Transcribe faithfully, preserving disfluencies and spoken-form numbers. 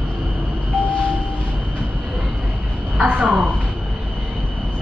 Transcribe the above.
อโศก